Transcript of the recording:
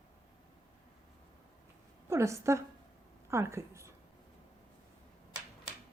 Burası da arka yüzü.